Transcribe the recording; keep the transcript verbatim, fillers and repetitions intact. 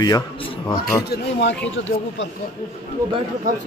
भैया। हाँ हाँ। नहीं, वहाँ खींचो, देखो ऊपर वो बैठ।